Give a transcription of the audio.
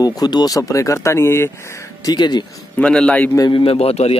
खुद वो स्प्रे करता नहीं है ये, ठीक है जी। मैंने लाइव में भी मैं बहुत बारी।